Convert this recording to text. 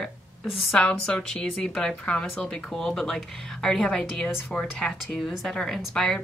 This sounds so cheesy, but I promise it'll be cool. But like, I already have ideas for tattoos that are inspired.